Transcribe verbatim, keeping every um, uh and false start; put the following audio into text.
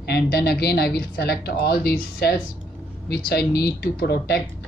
And then again I will select all these cells which I need to protect.